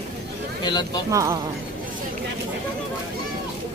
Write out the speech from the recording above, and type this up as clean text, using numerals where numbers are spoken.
Melon po? Oo.